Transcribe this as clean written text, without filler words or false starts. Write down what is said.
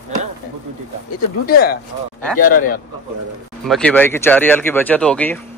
ये तो झूठे है। 11 रियाल। मक्की भाई की 4 रियाल की बचत हो गई।